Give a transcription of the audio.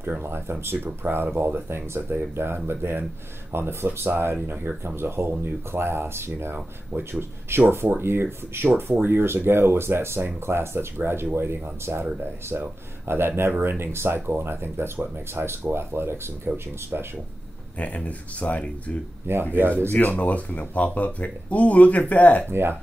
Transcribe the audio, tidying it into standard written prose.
In life. I'm super proud of all the things that they have done. But then on the flip side, you know, here comes a whole new class, you know, which was short 4 years ago was that same class that's graduating on Saturday. So that never-ending cycle, and I think that's what makes high school athletics and coaching special. And it's exciting too. Yeah, it is. You don't know what's going to pop up there. Ooh, look at that. Yeah.